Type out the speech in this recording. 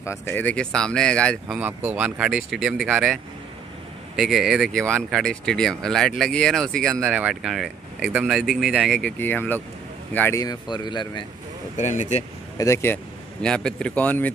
पास का। ये देखिए सामने है गाइस, हम आपको वानखेड़े स्टेडियम दिखा रहे हैं, ठीक है। ये देखिए वानखेड़े स्टेडियम, लाइट लगी है ना उसी के अंदर है वानखेड़े। एकदम नज़दीक नहीं जाएंगे क्योंकि हम लोग गाड़ी में फोर व्हीलर में उतरे नीचे। ये देखिए यहाँ पे त्रिकोण।